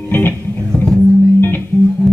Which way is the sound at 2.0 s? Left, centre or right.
Centre.